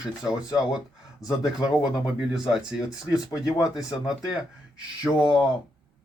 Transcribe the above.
Оця от задекларована мобілізація. От слід сподіватися на те, що.